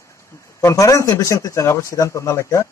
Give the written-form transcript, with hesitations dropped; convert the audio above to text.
Conference ni bisingtwi chwng abo siddhanto nalaikha.